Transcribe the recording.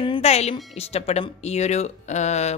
എന്തായാലും ഇഷ്ടപ്പെടും ഈ ഒരു.